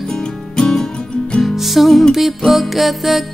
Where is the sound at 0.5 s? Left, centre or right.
Centre.